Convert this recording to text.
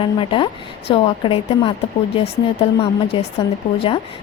అనమాట. సో అక్కడైతే మా అత్త పూజ చేస్తుంది, అవతల మా అమ్మ చేస్తుంది పూజ.